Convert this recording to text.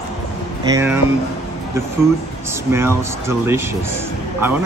And the food smells delicious. I want